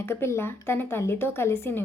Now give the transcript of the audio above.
మేకపిల్ల తన తల్లితో కలిసి.